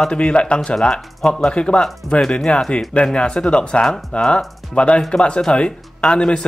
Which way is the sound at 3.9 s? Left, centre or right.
Centre.